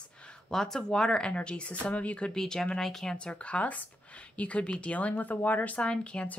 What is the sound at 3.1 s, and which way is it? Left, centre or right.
Speech, left.